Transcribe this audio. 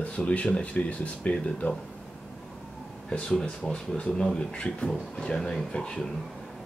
The solution actually is to spay the dog as soon as possible. So now we treat for vagina infection.